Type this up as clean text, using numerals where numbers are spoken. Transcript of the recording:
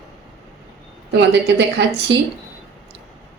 তোমাদেরকে দেখাচ্ছি।